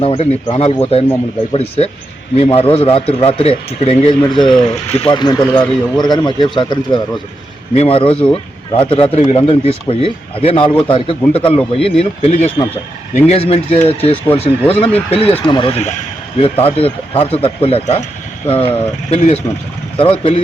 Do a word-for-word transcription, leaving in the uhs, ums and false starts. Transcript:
అంటే నీ ప్రాణాలు పోతాయని మమ్మల్ని భయపడిస్తే మేము ఆ రోజు రాత్రి రాత్రే ఇక్కడ ఎంగేజ్మెంట్ డిపార్ట్మెంట్ వాళ్ళు కానీ ఎవరు కానీ మాకేం సహకరించలేదు ఆ రోజు. మేము ఆ రోజు రాత్రి రాత్రి వీళ్ళందరినీ తీసుకుపోయి అదే నాలుగో తారీఖు గుంటకల్లో పోయి నేను పెళ్లి చేసుకున్నాం సార్. ఎంగేజ్మెంట్ చే- చేసుకోవాల్సిన రోజున మేము పెళ్లి చేసుకున్నాం. ఆ రోజు ఇంకా వీళ్ళ టార్చర్ టార్చర్ తట్టుకోలేక ఆ, పెళ్లి చేసుకున్నాం సార్. తర్వాత పెళ్లి.